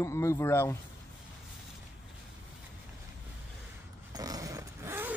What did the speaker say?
Move around.